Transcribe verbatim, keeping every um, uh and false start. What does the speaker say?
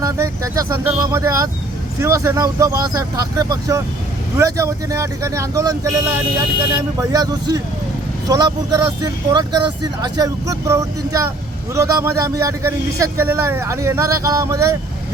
नाही. त्याच्या संदर्भामध्ये आज शिवसेना उद्धव बाळासाहेब ठाकरे पक्ष धुळ्याच्या वतीने या ठिकाणी आंदोलन केलेलं आहे आणि या ठिकाणी आम्ही भैया जोशी सोलापूरकर असतील, कोरटकर असतील, अशा विकृत प्रवृत्तींच्या विरोधामध्ये आम्ही या ठिकाणी निषेध केलेला आहे आणि येणाऱ्या काळामध्ये.